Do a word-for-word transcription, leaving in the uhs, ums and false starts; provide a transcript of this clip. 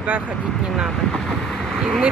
Туда ходить не надо. И мы.